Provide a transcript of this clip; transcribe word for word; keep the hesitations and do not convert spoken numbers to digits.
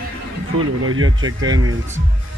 Cool, oder hier Jack Daniels.